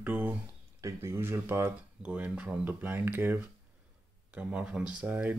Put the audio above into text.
To take the usual path, go in from the blind cave, come out from the side.